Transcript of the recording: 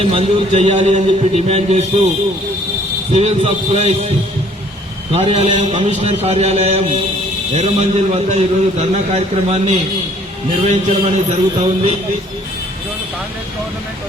మంజూరు చేయాలి అని చెప్పి డిమాండ్ చేస్తూ సివిల్ సప్లైస్ కార్యాలయం, కమిషనర్ కార్యాలయం ఎర్రమంజిల్ వద్ద ఈరోజు ధర్నా కార్యక్రమాన్ని నిర్వహించడం అనేది జరుగుతూ ఉంది. ఈరోజు కాంగ్రెస్ గవర్నమెంట్.